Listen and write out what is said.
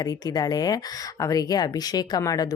ಕರೀತಿದ್ದಾಳೆ ಅವರಿಗೆ ಅಭಿಷೇಕ ಮಾಡೋದು.